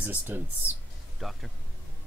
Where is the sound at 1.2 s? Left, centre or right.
Centre.